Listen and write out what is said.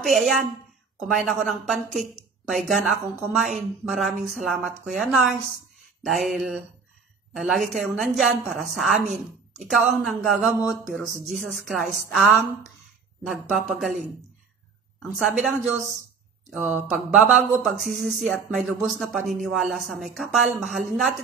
Ayan, kumain ako ng pancake. May gana akong kumain. Maraming salamat, Kuya Nars, dahil lagi kayong nandyan para sa amin. Ikaw ang nanggagamot, pero si Jesus Christ ang nagpapagaling. Ang sabi ng Diyos, pagbabago, pagsisisi at may lubos na paniniwala sa may kapal, mahalin natin.